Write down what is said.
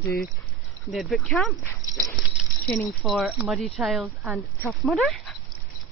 Do their boot camp, training for muddy trials and Tough Mudder.